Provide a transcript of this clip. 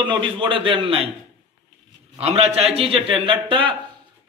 Notice বোর্ডে দেন নাই। আমরা চাইছি যে টেন্ডারটা।